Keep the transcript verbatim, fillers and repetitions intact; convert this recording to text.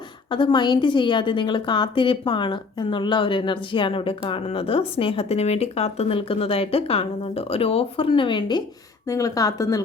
അത് മൈൻഡ് ചെയ്യാതെ നിങ്ങൾ കാത്തിരിപ്പാണ് എന്നുള്ള ഒരു എനർജിയാണ് ഇവിടെ കാണുന്നത്. സ്നേഹത്തിന് വേണ്ടി കാത്തു നിൽക്കുന്നതായിട്ട് കാണുന്നുണ്ട്. ഒരു ഓഫറിന് വേണ്ടി നിങ്ങൾ കാത്തു നിൽക്കുന്ന.